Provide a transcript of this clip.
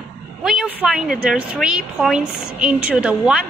When you find the 3 points into the one